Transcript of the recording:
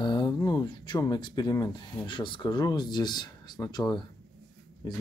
Ну, в чем эксперимент, я сейчас скажу. Здесь сначала.